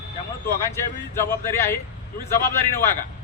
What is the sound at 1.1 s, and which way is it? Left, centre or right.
A man's voice, centre.